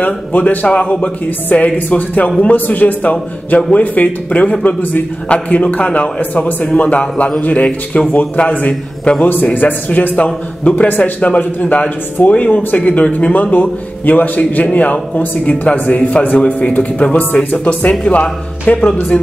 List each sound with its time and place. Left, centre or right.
0.0 s a man's voice: left